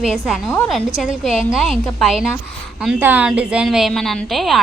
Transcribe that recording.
వేసాను. రెండు చేతులకు వేయంగా ఇంకా పైన అంతా డిజైన్ వేయమని అంటే.